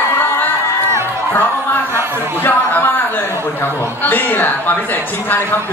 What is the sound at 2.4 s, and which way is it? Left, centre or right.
A man's voice, left.